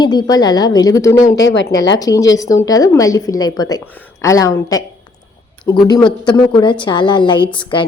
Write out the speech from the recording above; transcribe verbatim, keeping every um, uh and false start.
దీపాలు అలా వెలుగుతూనే ఉంటాయి. వాటిని అలా క్లీన్ చేస్తూ ఉంటారు, మళ్ళీ ఫిల్ అయిపోతాయి, అలా ఉంటాయి. గుడి మొత్తము కూడా చాలా లైట్స్ కానీ.